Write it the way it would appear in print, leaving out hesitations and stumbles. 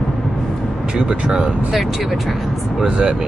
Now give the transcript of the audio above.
Tubatrons. They're tubatrons. What does that mean?